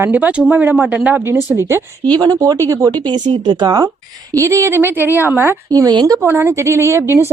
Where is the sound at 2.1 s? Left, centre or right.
Right.